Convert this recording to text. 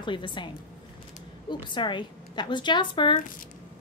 The same. Oops, sorry. That was Jasper.